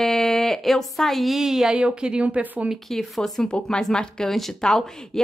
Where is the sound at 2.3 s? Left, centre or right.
Right.